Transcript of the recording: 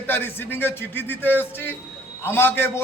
একটা রিসিভিংয়ে চিঠি দিতে এসেছি, আমাকে।